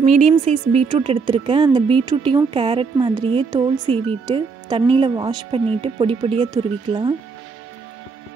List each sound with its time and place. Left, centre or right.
0.0 s speech: right